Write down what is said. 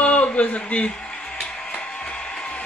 Gue sedih.